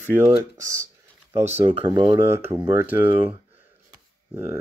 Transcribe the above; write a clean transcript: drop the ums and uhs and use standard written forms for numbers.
Felix, Fausto Carmona, Cumberto.